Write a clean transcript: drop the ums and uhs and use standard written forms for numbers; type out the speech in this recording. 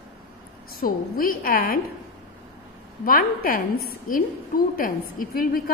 So we add 1 tens in 2 tens. It will become